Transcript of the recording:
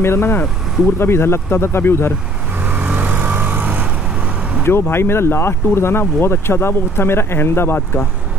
मेरा ना टूर कभी इधर लगता था कभी उधर। जो भाई मेरा लास्ट टूर था ना बहुत अच्छा था, वो था मेरा अहमदाबाद का।